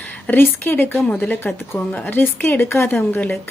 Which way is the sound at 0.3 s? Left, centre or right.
Left.